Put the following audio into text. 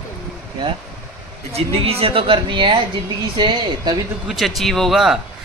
क्या जिंदगी से तो करनी है, जिंदगी से तभी तो कुछ अचीव होगा।